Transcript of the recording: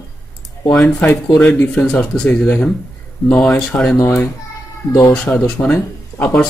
0.5 করে ডিফারেন্স আসতেছে। এই যে দেখেন 9, 9.5, 10, 10.5, মানে আপার।